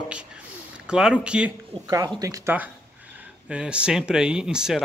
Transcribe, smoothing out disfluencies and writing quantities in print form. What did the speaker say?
Claro que o carro tem que estar sempre aí encerado.